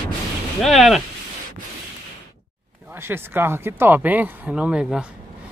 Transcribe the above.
Já era. Eu acho esse carro aqui top, hein? Renault Megane.